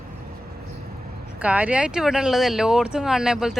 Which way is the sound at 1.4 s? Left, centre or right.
Centre.